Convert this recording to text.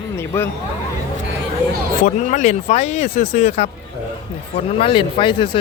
นี่เบิ่ง ฝนมันมาเล่นไฟซื่อๆครับ นี่ฝนมันมาเล่นไฟซื่อๆ